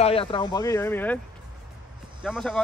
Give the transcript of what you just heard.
Ahí atrás un poquillo, Miguel? Ya hemos acabado.